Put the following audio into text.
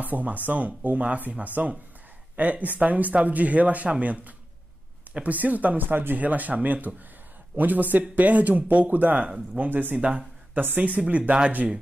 Formação ou uma afirmação é estar em um estado de relaxamento. É preciso estar num estado de relaxamento, onde você perde um pouco da, vamos dizer assim, da sensibilidade.